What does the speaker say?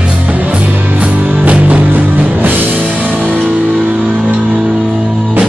(no speech)